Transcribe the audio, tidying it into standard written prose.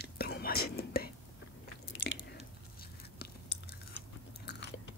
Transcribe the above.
너무 맛있는데.